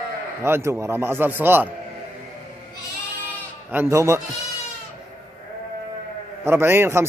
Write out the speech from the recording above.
ها أنتم راه مازال صغار، عندهم 40.